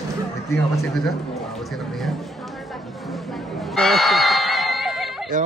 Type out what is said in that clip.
Meeting a·bachengkuja, a·bachengna.